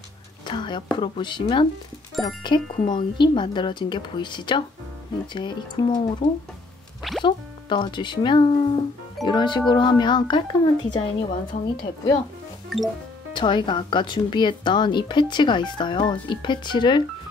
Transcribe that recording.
자, 옆으로 보시면 이렇게 구멍이 만들어진 게 보이시죠? 이제 이 구멍으로 쏙 넣어주시면 이런 식으로 하면 깔끔한 디자인이 완성이 되고요. 저희가 아까 준비했던 이 패치가 있어요. 이 패치를